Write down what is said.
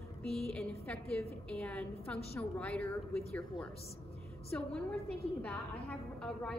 be an effective and functional rider with your horse. So when we're thinking about, I have a rider.